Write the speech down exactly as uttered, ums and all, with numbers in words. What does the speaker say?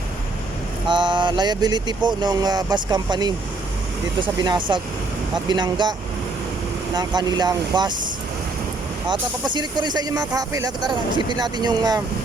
Ah, liability po ng ah, bus company dito sa binasag at binangga ng kanilang bus. At uh, papasilip ko rin sa inyo, mga kahapil. Ha? Tara, isipin natin yung ah,